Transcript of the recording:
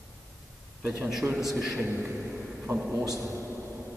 Welch ein schönes Geschenk von Ostern.